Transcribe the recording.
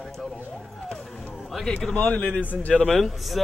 Okay, good morning, ladies and gentlemen.